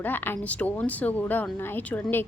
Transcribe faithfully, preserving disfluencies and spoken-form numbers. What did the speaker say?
And stones కూడా ఉన్నాయి చూడండి.